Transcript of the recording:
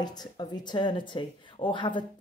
Of eternity, or have a